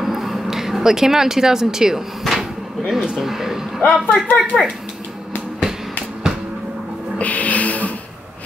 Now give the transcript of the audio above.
Well, it came out in 2002. Maybe it was third grade. Ah, frick, frick, frick!